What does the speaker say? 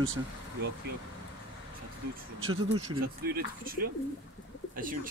Sen? Yok yok. Çatıda uçuruyorum. Çatıda uçuruyor. Çatıda üretip uçuruyor. Ha şimdi.